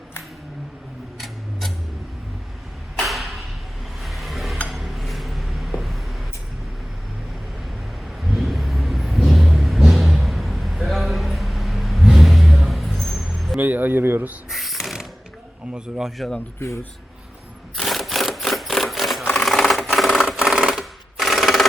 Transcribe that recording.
Burayı ayırıyoruz. Ondan sonra aşağıdan tutuyoruz.